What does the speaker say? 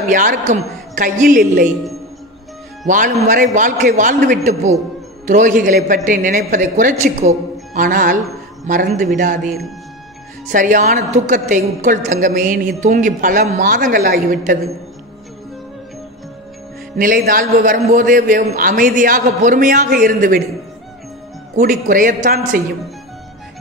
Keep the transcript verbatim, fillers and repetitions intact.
யாருக்கும் கையில் இல்லை. வாழும் வரை வாழ்க்கை வாழ்ந்துவிட்டு போ. துரோகிகளை பற்றி நினைப்பதை குறைச்சிக்கோ, ஆனால் மறந்து விடாதீர். சரியான தூக்கத்தை உட்கொள் தங்கமே. நீ தூங்கி பல மாதங்கள் ஆகிவிட்டது. நிலை தாழ்வு வரும்போது அமைதியாக பொறுமையாக இருந்துவிடு. கூடி குறையத்தான் செய்யும்.